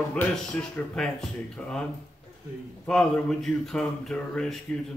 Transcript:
Bless Sister Patsy, God. Father, would you come to her rescue tonight?